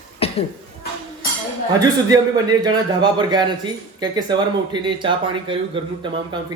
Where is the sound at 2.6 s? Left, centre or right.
Centre.